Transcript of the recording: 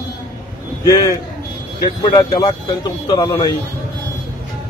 जे स्टेटमेंट आहे त्याला त्यांचं उत्तर आलं नाही.